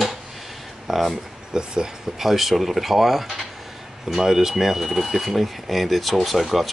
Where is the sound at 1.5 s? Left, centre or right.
Centre.